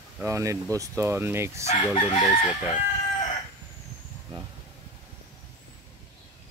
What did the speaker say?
Roundhead Boston mix Golden Bay sweater. No?